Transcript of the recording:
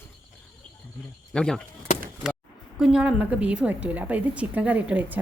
കുഞ്ഞോളമ്മക്ക് beef പറ്റൂല. അപ്പോൾ ഇത് ചിക്കൻ കറി ഇട്ട് വെച്ച.